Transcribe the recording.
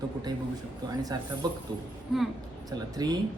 कुठेही बघू शकतो आणि सारखा बघतो. चला, 3.